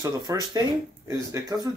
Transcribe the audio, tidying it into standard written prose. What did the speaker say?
So the first thing is it comes with